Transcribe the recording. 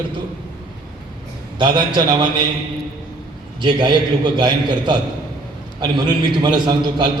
करतो. दादांच्या नावाने जे गायक लोक गायन करतात आणि म्हणून मी तुम्हाला सांगतो, काल.